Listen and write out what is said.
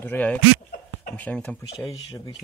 Dużo jajek. Musiałem mi tam puścić, żeby ich